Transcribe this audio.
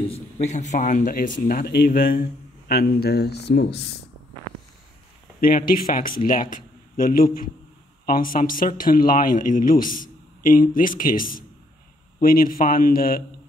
We can find it's not even and smooth. There are defects like the loop on some certain line is loose. In this case, we need to find.